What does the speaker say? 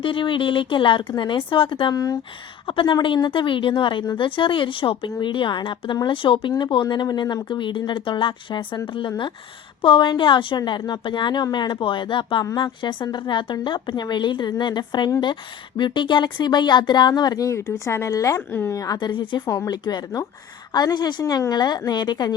പുതിയൊരു വീഡിയോയിലേക്ക് എല്ലാവർക്കും തന്നെ സ്വാഗതം. അപ്പം നമ്മുടെ ഇന്നത്തെ വീഡിയോ എന്ന് പറയുന്നത് ചെറിയൊരു ഷോപ്പിംഗ് വീഡിയോ ആണ്. അപ്പോൾ നമ്മൾ ഷോപ്പിങ്ങിന് പോകുന്നതിന് മുന്നേ നമുക്ക് വീടിന്റെ അടുത്തുള്ള അക്ഷയ സെൻറ്ററിലൊന്ന് പോവേണ്ട ആവശ്യമുണ്ടായിരുന്നു. അപ്പോൾ ഞാനും അമ്മയാണ് പോയത്. അപ്പോൾ അമ്മ അക്ഷയ സെൻറ്ററിനകത്തുണ്ട്. അപ്പോൾ ഞാൻ വെളിയിലിരുന്ന് എന്റെ front beauty Galaxy by Athira എന്ന് പറഞ്ഞ യൂട്യൂബ് ചാനലിലെ അതിര ചേച്ചി ഫോൺ വിളിക്കുമായിരുന്നു. അതിനുശേഷം ഞങ്ങൾ നേരെ കഞ്ഞി.